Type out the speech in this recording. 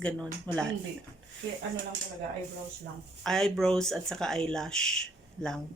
Ganun. Wala. Hindi. Kaya ano lang talaga, eyebrows lang. Eyebrows at saka eyelash lang.